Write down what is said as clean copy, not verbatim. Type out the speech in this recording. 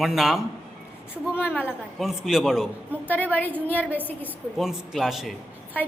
তোমার নাম? শুভময় মালাকার। কোন স্কুলে পড়ো? মুক্তারের বাড়ি junior basic school. কোন ক্লাসে? 5।